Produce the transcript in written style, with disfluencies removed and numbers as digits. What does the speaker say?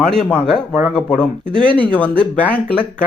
மானியமாக வழங்கப்படும். இதுவே நீங்க வந்து பேங்க்ல